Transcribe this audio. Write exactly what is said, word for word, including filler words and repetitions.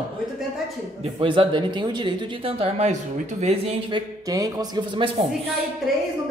Oito tentativas. Depois a Dani tem o direito de tentar mais oito vezes e a gente vê quem conseguiu fazer mais pontos. Se cair três no